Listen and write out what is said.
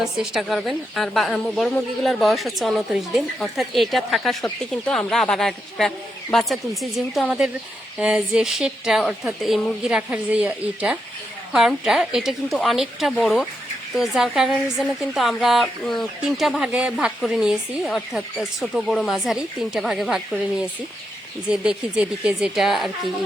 চেষ্টা করবেন। আর বড় মুরগিগুলোর বয়স হচ্ছে 29 দিন, অর্থাৎ এটা থাকা সত্ত্বে কিন্তু আমরা আবার একটা বাচ্চা তুলছি। যেহেতু আমাদের যে শেডটা, অর্থাৎ এই মুরগি রাখার যে এটা ফার্মটা, এটা কিন্তু অনেকটা বড়, তো যার কারণের জন্য কিন্তু আমরা তিনটা ভাগে ভাগ করে নিয়েছি, অর্থাৎ ছোট বড় মাঝারি তিনটা ভাগে ভাগ করে নিয়েছি, যে দেখি যেদিকে যেটা আর কি।